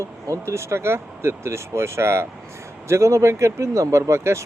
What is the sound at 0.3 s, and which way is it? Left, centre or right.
Speech, right.